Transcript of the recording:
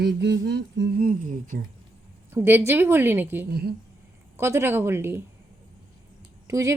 1.5 GB ভরলি নাকি? কত টাকা ভরলি? 2 GB.